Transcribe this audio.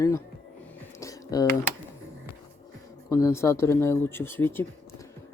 Конденсатори найлучші в світі.